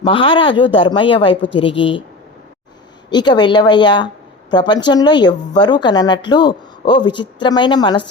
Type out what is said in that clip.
మహారాజు ధర్మయ్య వైపు తిరిగి, ఇక వెళ్ళవయ్యా, ప్రపంచంలో ఎవ్వరూ కననట్లు ఓ విచిత్రమైన మనస్సు.